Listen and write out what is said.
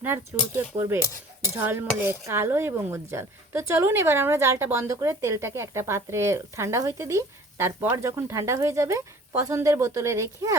আপনার চুলকে করবে ঝলমলে, কালো এবং উজ্জ্বল। তো চলুন এবার আমরা জালটা বন্ধ করে তেলটাকে একটা পাত্রে ঠান্ডা হইতে দিই। তারপর যখন ঠান্ডা হয়ে যাবে পছন্দের বোতলে রেখে।